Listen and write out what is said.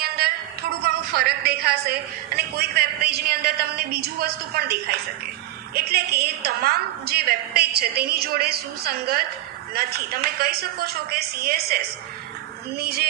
અંદર થોડું ઘણું ફરક દેખાશે અને કોઈક વેબ પેજની અંદર તમને બીજું વસ્તુ પણ દેખાઈ શકે. એટલે કે એ તમામ જે વેબ પેજ છે તેની જોડે સુસંગત નથી. તમે કહી શકો છો કે સીએસએસની જે